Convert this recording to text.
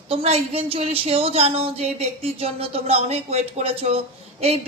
তোমরা ইভেনচুয়ালি সেও জানো যে এই ব্যক্তির জন্য তোমরা অনেক ওয়েট করেছো, এই।